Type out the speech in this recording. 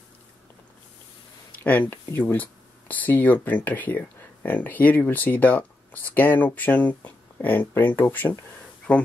And you will see your printer here, and here you will see the scan option and print option. From